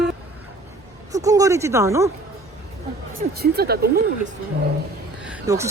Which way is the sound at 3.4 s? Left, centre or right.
Right.